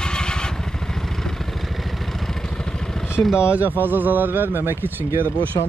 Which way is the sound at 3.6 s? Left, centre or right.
Right.